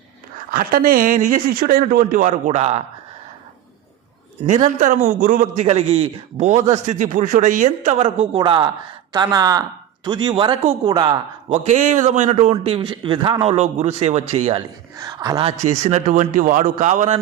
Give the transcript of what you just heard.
అట్టనే నిజ శిష్యుడైనటువంటి వారు కూడా నిరంతరము గురుభక్తి కలిగి బోధస్థితి పురుషుడయ్యేంత వరకు కూడా, తన తుది వరకు కూడా ఒకే విధమైనటువంటి విధానంలో గురుసేవ చేయాలి. అలా చేసినటువంటి వాడు కావన.